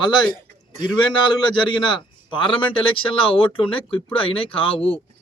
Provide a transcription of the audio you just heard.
మళ్ళీ 24లో జరిగిన పార్లమెంట్ ఎలక్షన్లో ఓట్లు ఉన్నాయి, ఇప్పుడు అయినాయి కావు.